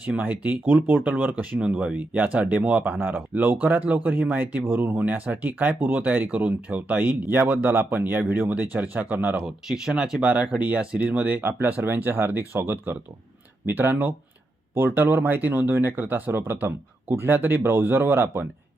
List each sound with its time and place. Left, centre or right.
0.2 s speech: right
9.6 s speech: centre; by 18.4 s right